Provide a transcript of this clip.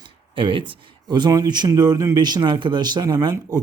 Evet. O zaman 3'ün, 4'ün, 5'in arkadaşlar hemen.